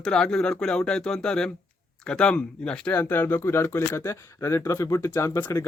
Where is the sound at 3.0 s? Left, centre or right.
Left.